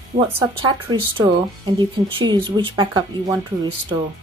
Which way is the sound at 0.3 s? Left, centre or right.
Centre.